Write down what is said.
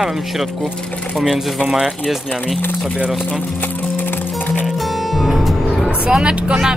Samym środku, pomiędzy dwoma jezdniami sobie rosną. Słoneczko nam.